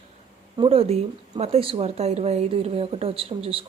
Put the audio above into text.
మూడోది మత్తయి సువార్త 25:21 వచనం చూసుకో.